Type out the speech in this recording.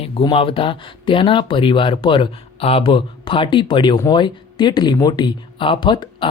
ગુમાવતા તેના પરિવાર પર આભ ફાટી પડ્યો હોય તેટલી મોટી આફત.